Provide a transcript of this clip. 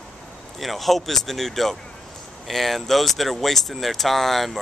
You know, hope is the new dope. And those that are wasting their time